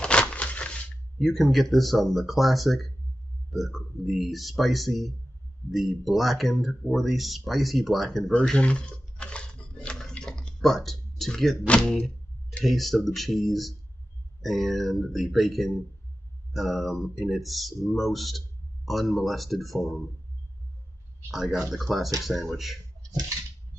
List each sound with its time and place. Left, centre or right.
0.0 s a sound: centre
1.2 s speech: centre
8.5 s chewing: centre
11.6 s speech: centre
11.9 s a sound: centre
12.6 s speech: centre
21.3 s speech: centre